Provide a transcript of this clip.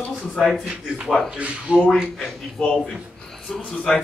Civil society is what? Is growing and evolving. Civil society.